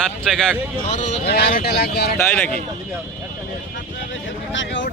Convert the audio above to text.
7 টাকা, তাই নাকি?